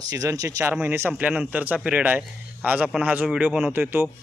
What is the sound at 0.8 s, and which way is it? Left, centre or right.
Speech, right.